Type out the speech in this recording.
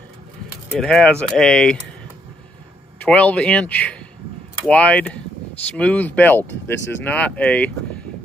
It has a 12-inch wide smooth belt. This is not a